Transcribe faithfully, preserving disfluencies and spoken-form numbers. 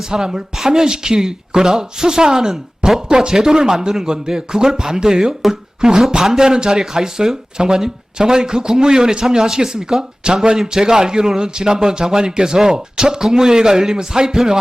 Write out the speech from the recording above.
사람을 파면시키거나 수사하는 법과 제도를 만드는 건데 그걸 반대해요? 그리고 그 반대하는 자리에 가 있어요? 장관님? 장관님, 그 국무위원회 참여하시겠습니까? 장관님, 제가 알기로는 지난번 장관님께서 첫 국무회의가 열리면 사의 표명.